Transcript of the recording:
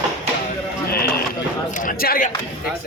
चार घ्या.